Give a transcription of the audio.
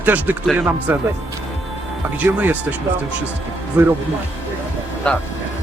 Też dyktuje nam cenę. A gdzie my jesteśmy w tym wszystkim? Wyrobniki. Tak.